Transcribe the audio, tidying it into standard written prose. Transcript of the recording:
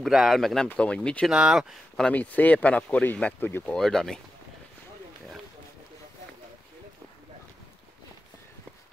Ugrál, meg nem tudom, hogy mit csinál, hanem így szépen, akkor így meg tudjuk oldani.